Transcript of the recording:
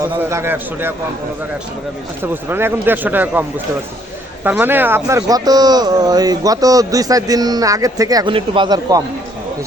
কোনো জায়গায় 100 টাকা কম, কোনো জায়গায় 100 টাকা বেশি। আচ্ছা, বুঝতে পারেন, এখন 150 টাকা কম, বুঝতে পারছি। তার মানে আপনার গত 2-4 দিন আগের থেকে এখন একটু বাজার কম।